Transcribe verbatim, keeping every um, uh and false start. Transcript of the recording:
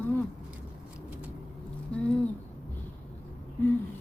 อืม อืม อืม